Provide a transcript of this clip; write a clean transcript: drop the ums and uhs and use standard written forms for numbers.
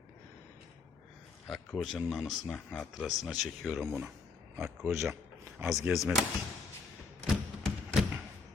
Hakkı Hoca'nın anısına, hatırasına çekiyorum bunu. Hakkı Hocam, az gezmedik.